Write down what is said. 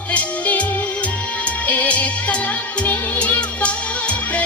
แผ่นดิน เอกลักษณ์นี้ฟ้าประ